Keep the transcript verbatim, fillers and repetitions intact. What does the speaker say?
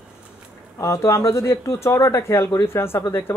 তো আমরা যদি একটু চওড়াটা খেয়াল করি ফ্রেন্ডস, আপনারা দেখতে